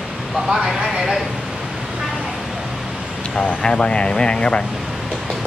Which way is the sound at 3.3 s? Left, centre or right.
Centre.